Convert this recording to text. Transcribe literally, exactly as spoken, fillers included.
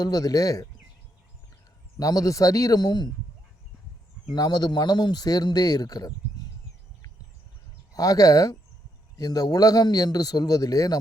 சொல்வதிலே நமது சரீரமும் நமது மனமும் சேர்ந்தே இருக்கிறது. ஆக இந்த உலகம் என்று சொல்வதிலே நம்.